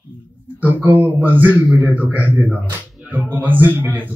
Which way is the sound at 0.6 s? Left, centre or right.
Right.